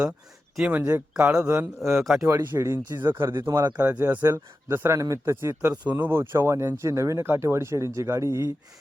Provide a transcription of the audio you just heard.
ती म्हणजे काळधन काठेवाडी शेळींची जर खरेदी तुम्हाला करायची असेल दसऱ्यानिमित्तची, तर सोनूभाऊ चव्हाण यांची नवीन काठेवाडी शेळींची गाडी ही.